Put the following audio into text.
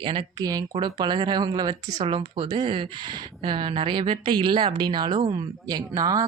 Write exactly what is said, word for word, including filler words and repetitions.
எனக்கு என் கூட பழகுறவங்கள வச்சு சொல்லும்போது நிறைய பேர்கிட்ட இல்லை அப்படின்னாலும் என் நான்.